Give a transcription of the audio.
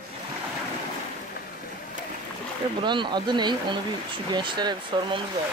Ve buranın adı ne? Onu bir şu gençlere bir sormamız lazım.